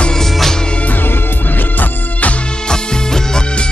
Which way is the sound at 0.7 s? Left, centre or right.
Left.